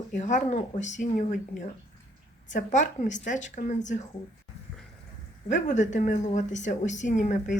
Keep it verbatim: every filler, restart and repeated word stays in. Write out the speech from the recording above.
І гарного осіннього дня. Це парк містечка Мендзихут. Ви будете милуватися осінніми пейзажами.